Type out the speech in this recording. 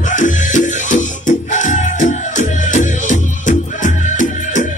(no speech)